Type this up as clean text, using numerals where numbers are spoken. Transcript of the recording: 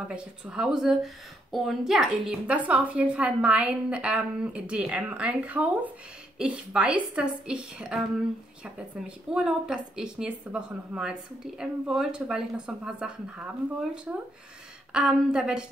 Welche zu Hause. Und ja, ihr Lieben, das war auf jeden Fall mein DM-Einkauf. Ich weiß, dass ich habe jetzt nämlich Urlaub, dass ich nächste Woche nochmal zu DM wollte, weil ich noch so ein paar Sachen haben wollte. Da werde ich